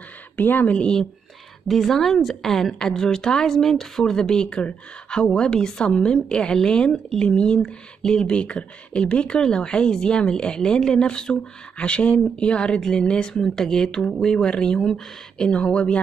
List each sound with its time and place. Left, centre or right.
0.4 s speech: left
0.7 s speech: centre
1.7 s a woman's voice: centre
15.5 s speech: left